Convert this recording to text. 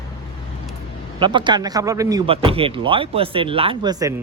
รับประกันนะครับ รถไม่มีอุบัติเหตุ100%ล้านเปอร์เซ็นต์